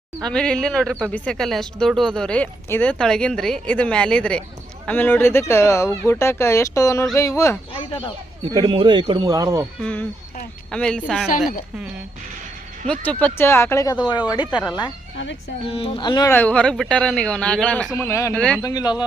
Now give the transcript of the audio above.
ಆಮೇಲೆ ಇಲ್ಲಿ ನೋಡ್ರಿಪ್ಪ, ಬಿಸೆಕಲ್ ಎಷ್ಟು ದೊಡ್ಡ ಅದಾವ್ರಿ. ಇದು ತಳಗಿಂದ್ರಿ, ಇದು ಮ್ಯಾಲಿದ್ರಿ. ಆಮೇಲೆ ನೋಡ್ರಿ, ಇದಕ್ಕೆ ಗೂಟಕ್ಕೆ ಎಷ್ಟು ಅದಾವ ನೋಡ್ರಿ ಇವು. ಈ ಕಡೆ ಮೂರು, ಈ ಕಡೆ ಮೂರು, ಆರು ಅದಾವ. ಆಮೇಲೆ ಇಲ್ಲಿ ಸಣ್ಣ. ನುಚ್ಚು ಪಚ್ಚ ಆಕಳಿಗೆ ಅದು ಹೊಡಿತಾರಲ್ಲ. ಅಲ್ಲಿ ನೋಡ, ಹೊರಗೆ ಬಿಟ್ಟಾರ ಈಗ ಅವ್ನ ಆಕಳನ. ಸುಮ್ಮನೆ ನಿಮ್ಗೆ ಹೊಂದಂಗಿಲ್ಲ ಅಲ್ಲ.